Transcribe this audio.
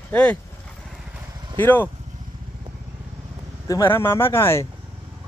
ए hero, तुम्हारा मामा कहाँ है?